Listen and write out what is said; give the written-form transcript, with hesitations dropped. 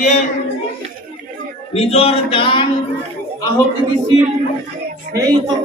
নিজৰ জান আহুতি দিছিল, সেই।